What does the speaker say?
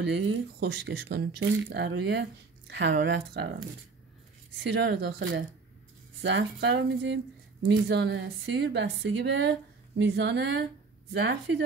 خشکش کنیم چون در روی حرارت قرار می‌دیم. سیرا رو داخل ظرف قرار می‌دیم. میزان سیر بستگی به میزان ظرفی.